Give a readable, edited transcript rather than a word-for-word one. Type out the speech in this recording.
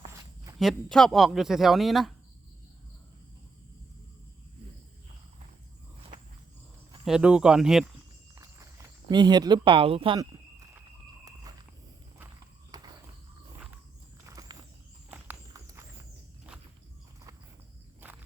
เห็ดชอบออกอยู่แถวๆนี้นะ เดี๋ยวดูก่อนเห็ด มีเห็ดหรือเปล่าทุกท่าน